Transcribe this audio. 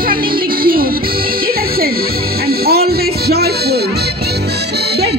Stunningly cute, innocent, and always joyful. They